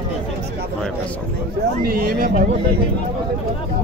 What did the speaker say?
Olha, pessoal.